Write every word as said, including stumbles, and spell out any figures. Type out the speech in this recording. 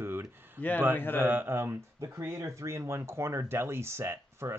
Food. But Yeah, and we had a the um, the Creator three in one corner deli set for a